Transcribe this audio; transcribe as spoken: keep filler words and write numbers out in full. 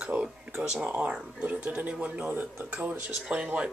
Code goes on the arm. Little did anyone know that the code is just plain white.